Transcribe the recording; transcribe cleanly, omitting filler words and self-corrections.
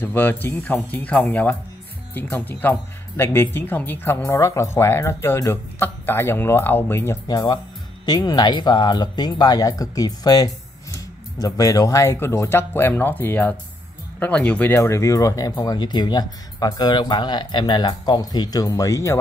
Server 9090 nha bác. 9090. Đặc biệt 9090 nó rất là khỏe, nó chơi được tất cả dòng loa Âu Mỹ Nhật nha các bác. Tiếng nảy và lực tiếng ba giải cực kỳ phê. Về độ hay, cái độ chất của em nó thì rất là nhiều video review rồi nên em không cần giới thiệu nha. Và cơ bản là em này là con thị trường Mỹ nha.